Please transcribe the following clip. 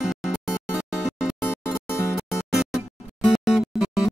(no speech)